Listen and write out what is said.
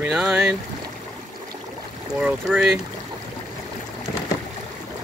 9, 403.